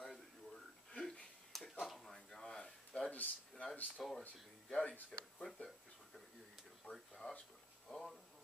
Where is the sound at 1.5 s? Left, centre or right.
Centre.